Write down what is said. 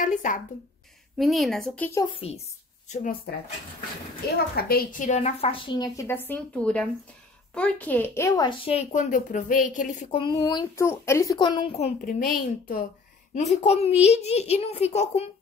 Finalizado. Meninas, o que que eu fiz? Deixa eu mostrar aqui. Eu acabei tirando a faixinha aqui da cintura, porque eu achei, quando eu provei, que ele ficou muito... Ele ficou num comprimento, não ficou midi e não ficou